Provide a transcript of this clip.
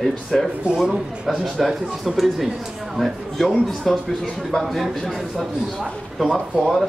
EBSERH foram as entidades que aqui estão presentes, né? E onde estão as pessoas que debateram e estão interessadas nisso? Estão lá fora.